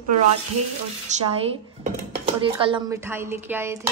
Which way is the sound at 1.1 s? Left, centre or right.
Right.